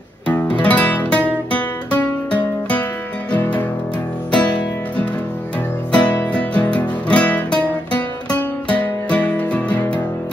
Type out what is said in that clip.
(no speech)